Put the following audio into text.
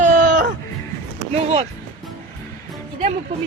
Ну от. Йдемо по.